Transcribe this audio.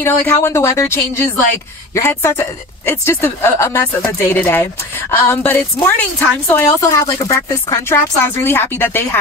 You know, like how when the weather changes, like your head starts to, it's just a mess of a day today. But it's morning time, so I also have like a breakfast Crunchwrap, so I was really happy that they had